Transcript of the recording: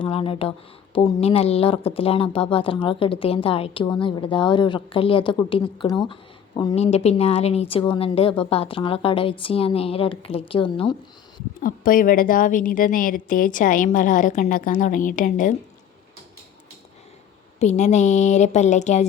പാത്രങ്ങളാണ് കേട്ടോ. അപ്പോൾ ഉണ്ണി നല്ല ഉറക്കത്തിലാണ്. അപ്പോൾ ആ പാത്രങ്ങളൊക്കെ എടുത്ത് ഞാൻ താഴേക്ക് പോന്നു. ഇവിടെ ദാ ഒരു ഉറക്കമില്ലാത്ത കുട്ടി നിൽക്കണു. ഉണ്ണി എന്റെ പിന്നാലെ എണീച്ച് പോകുന്നുണ്ട്. അപ്പോൾ പാത്രങ്ങളൊക്കെ അവിടെ വെച്ച് ഞാൻ നേരെ അടുക്കളയ്ക്ക് വന്നു. അപ്പോൾ ഇവിടെ ദാ വിനിത നേരത്തെ ചായയും പലഹാരമൊക്കെ ഉണ്ടാക്കാൻ തുടങ്ങിയിട്ടുണ്ട്. പിന്നെ നേരെ പല്ലേക്കാൻ.